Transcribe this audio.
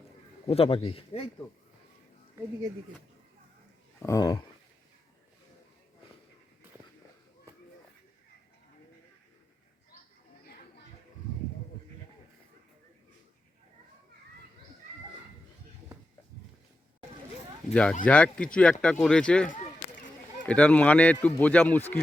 কোথা পাখি? এই তো এদিকে এদিকে। ও, যাক যাক, কিছু একটা করেছে, এটার মানে একটু বোঝা মুশকিল।